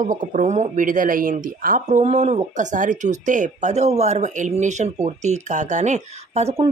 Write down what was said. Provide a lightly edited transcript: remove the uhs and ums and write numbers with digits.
ఒక ప్రోమో విడుదలయ్యింది. ఆ ప్రోమోను ఒక్కసారి చూస్తే 10వ వారం ఎలిమినేషన్ పూర్తి కాగానే 11.